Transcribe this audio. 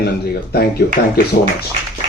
நன்றிகள். Thank you, thank you so much.